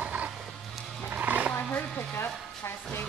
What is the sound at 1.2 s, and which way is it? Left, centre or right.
Roaring cats, right.